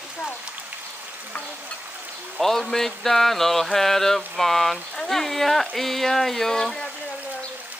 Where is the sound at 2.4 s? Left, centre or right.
Centre.